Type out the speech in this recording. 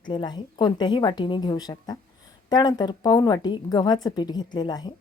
घेतलेलं आहे, कोणत्याही वाटीने घेऊ शकता. त्यानंतर पाऊण वाटी गव्हाचं पीठ घेतलेलं आहे.